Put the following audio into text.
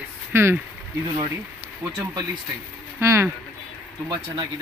ಇದು ನೋಡಿ, ಪೋಚಂಪಲ್ಲಿ ಸ್ಟೈಲ್. ತುಂಬಾ ಚೆನ್ನಾಗಿದೆ.